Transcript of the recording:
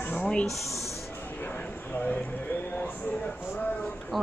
Nice.